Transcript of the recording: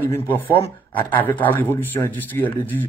Li vin pran fòm avèk la révolution industrielle de.